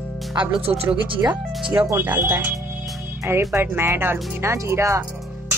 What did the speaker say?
आप लोग सोच रहे होगे जीरा जीरा कौन डालता है, अरे बट मैं डालूंगी ना जीरा।